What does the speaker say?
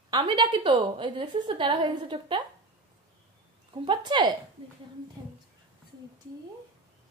আমি ডাকি তো, এই যে দেখছিস তো তেরা হয়ে গেছে চোখটা, ঘুম পাচ্ছে। সুইটি।